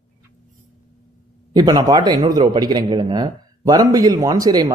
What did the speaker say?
இப்ப நான் பாட்டை இன்னொரு தடவை படிக்கிறேன் கேளுங்க. வரம்பியில் வான்சிறை.